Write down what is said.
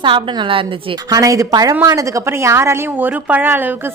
சாப்பிட நல்லா இருந்துச்சு. ஆனா இது பழமானதுக்கு அப்புறம் யாராலையும் ஒரு பழம் அளவுக்கு.